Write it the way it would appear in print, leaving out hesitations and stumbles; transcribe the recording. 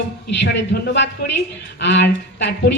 ঈশ্বরের ধন্যবাদ করি। আর তার।